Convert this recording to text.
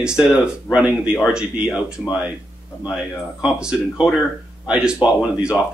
Instead of running the RGB out to my composite encoder, I just bought one of these off.